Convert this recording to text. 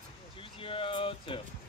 202.